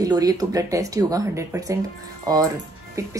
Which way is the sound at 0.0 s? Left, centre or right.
Centre.